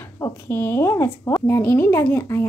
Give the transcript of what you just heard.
Oke, let's go. Dan ini daging ayam.